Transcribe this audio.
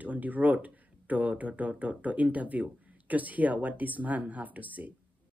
On the road to interview. Just hear what this man have to say.